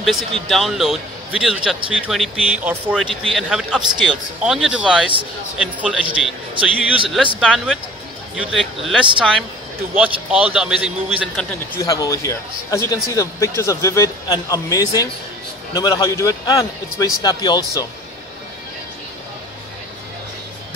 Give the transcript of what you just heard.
Basically download videos which are 320p or 480p and have it upscaled on your device in full HD. So you use less bandwidth, you take less time to watch all the amazing movies and content that you have over here. As you can see, the pictures are vivid and amazing, no matter how you do it, and it's very snappy also.